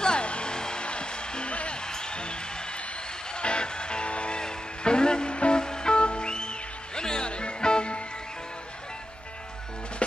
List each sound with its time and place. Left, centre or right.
0.0 s music: left
1.5 s music: left
1.9 s music: left
3.3 s music: left